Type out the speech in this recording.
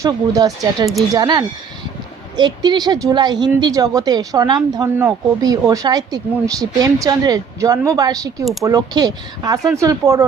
গুরুদাস চ্যাটার্জি জানান, 31শে জুলাই হিন্দি জগতে স্বনামধন্য কবি ও সাহিত্যিক মুন্সী প্রেমচন্দ্রের জন্মবার্ষিকী উপলক্ষে আসানসোল পৌর